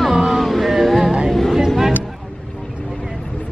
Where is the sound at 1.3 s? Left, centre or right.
Centre.